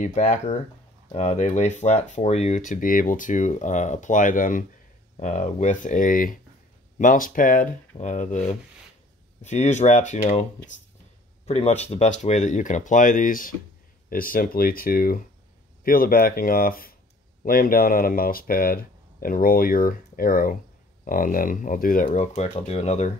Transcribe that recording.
Backer. They lay flat for you to be able to apply them with a mouse pad. If you use Wrapz, you know it's pretty much the best way that you can apply these is simply to peel the backing off, lay them down on a mouse pad, and roll your arrow on them. I'll do that real quick. I'll do another